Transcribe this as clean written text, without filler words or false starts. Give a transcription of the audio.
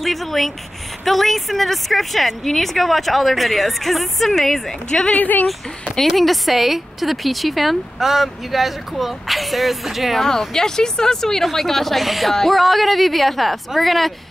Leave the link. The link's in the description. You need to go watch all their videos because it's amazing. Do you have anything to say to the Peachy fam? You guys are cool. Sarah's the jam. Wow. Yeah, she's so sweet. Oh my gosh, I die. We're all gonna be BFFs. We're gonna.